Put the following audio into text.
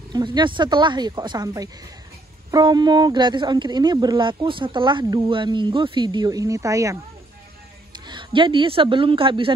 Maksudnya setelah ya kok sampai. Promo gratis ongkir ini berlaku setelah 2 minggu video ini tayang. Jadi sebelum kehabisan.